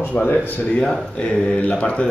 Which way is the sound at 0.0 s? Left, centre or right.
Left.